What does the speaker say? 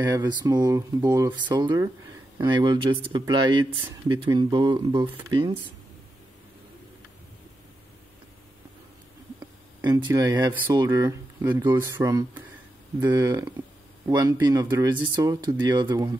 I have a small ball of solder and I will just apply it between both pins until I have solder that goes from the one pin of the resistor to the other one.